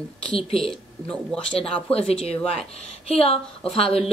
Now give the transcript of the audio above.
Keep it not washed, and I'll put a video right here of how it